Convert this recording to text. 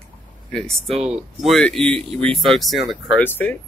Okay, still. Were you focusing on the crow's feet?